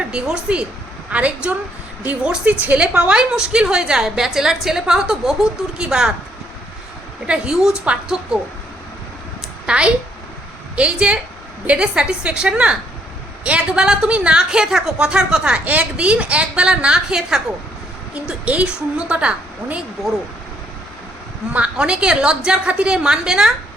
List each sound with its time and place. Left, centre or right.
0.0 s a woman's voice: centre
7.3 s a woman's voice: centre
9.6 s a woman's voice: centre
21.5 s a woman's voice: centre